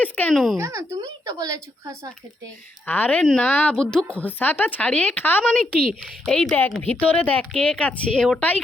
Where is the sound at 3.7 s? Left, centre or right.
Centre.